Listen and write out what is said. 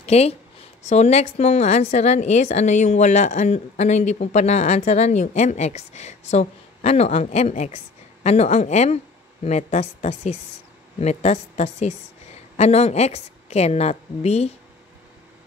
Okay? So, next mong answeran is, ano yung wala, ano hindi po pa na-answeran? Yung MX. So, ano ang MX? Ano ang M? Metastasis. Metastasis. Ano ang X? Cannot be.